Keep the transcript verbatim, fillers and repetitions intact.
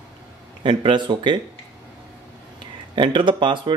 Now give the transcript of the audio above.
and press OK. Enter the password.